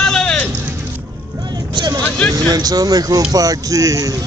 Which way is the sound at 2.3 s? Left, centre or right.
Right.